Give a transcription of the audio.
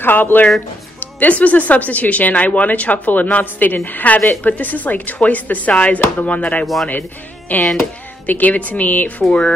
Cobbler. This was a substitution. I wanted Chock full o'Nuts. They didn't have it, but this is like twice the size of the one that I wanted. And they gave it to me for